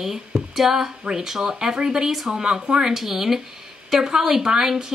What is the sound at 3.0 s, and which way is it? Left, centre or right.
Speech, centre.